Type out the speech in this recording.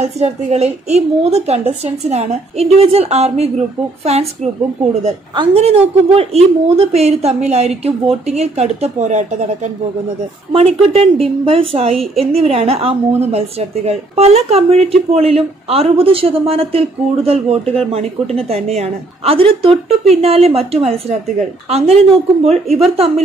മത്സരാർത്ഥികളിൽ ഈ മൂന്ന് കണ്ടസ്റ്റന്റ്സിനാണ് individual army ഗ്രൂപ്പും ഫാൻസ് ഗ്രൂപ്പും കൂടുതൽ. അങ്ങനെ നോക്കുമ്പോൾ ഈ മൂന്ന് പേര് തമ്മിലായിരിക്കും വോട്ടിങ്ങിൽ കടുത്ത പോരാട്ടം നടക്കാൻ പോകുന്നത്. മണിക്കുട്ടൻ, ഡിംപൽ, സായി എന്നിവരാണ് ആ മൂന്ന് മത്സരാർത്ഥികൾ. പല കമ്മ്യൂണിറ്റി പോളിലും 60% കൂടുതൽ വോട്ടുകൾ മണിക്കുട്ടന് തന്നെയാണ്. അതിന് തൊട്ടു പിന്നാലെ മറ്റു മത്സരാർത്ഥികൾ. അങ്ങനെ നോക്കുമ്പോൾ ഇവർ തമ്മിൽ